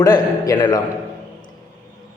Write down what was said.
எனலாம்.